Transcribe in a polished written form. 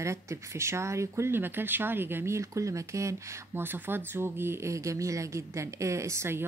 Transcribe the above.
أرتب في شعري. كل ما كان شعري جميل كل ما كان مواصفات زوجي جميلة جدا. السيارة.